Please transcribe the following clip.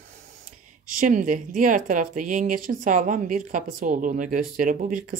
Şimdi diğer tarafta yengeçin sağlam bir kapısı olduğunu gösteriyor. Bu bir